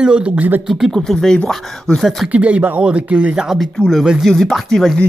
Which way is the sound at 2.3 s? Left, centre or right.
Right.